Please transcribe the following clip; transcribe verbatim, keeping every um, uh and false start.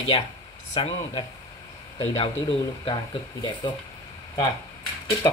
Da sắn đây, từ đầu tới đuôi luôn, càng cực kỳ đẹp luôn. Rồi tiếp tục.